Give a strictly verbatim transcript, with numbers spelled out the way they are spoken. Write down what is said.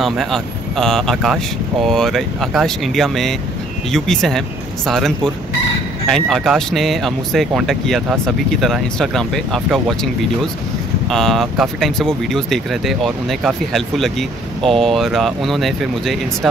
नाम है आ, आ, आकाश और आकाश इंडिया में यूपी से हैं, सहारनपुर। एंड आकाश ने मुझसे कांटेक्ट किया था सभी की तरह इंस्टाग्राम पे after watching videos. काफ़ी टाइम से वो वीडियोस देख रहे थे और उन्हें काफ़ी हेल्पफुल लगी और आ, उन्होंने फिर मुझे इंस्टा।